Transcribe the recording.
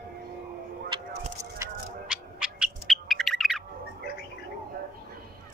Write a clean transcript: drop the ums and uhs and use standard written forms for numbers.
(no speech)